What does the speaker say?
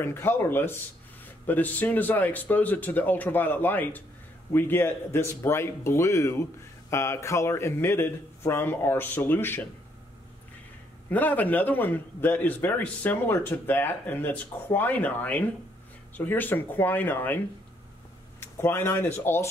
And colorless, but as soon as I expose it to the ultraviolet light, we get this bright blue color emitted from our solution. And then I have another one that is very similar to that, and that's quinine. So here's some quinine. Quinine is also